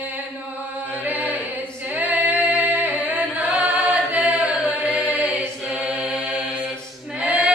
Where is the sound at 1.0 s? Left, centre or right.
Right.